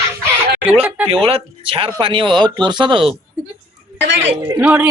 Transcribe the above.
पिवळं पिवळं झार पाणी हो, ತೋರ್ಸೋದು. ನೋಡ್ರಿ.